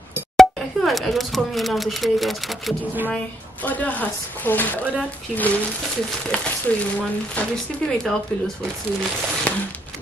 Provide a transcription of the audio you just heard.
I feel like I just come here now to show you guys packages. My order has come. I ordered pillows. This is a 2-in-1. I've been sleeping without pillows for 2 weeks.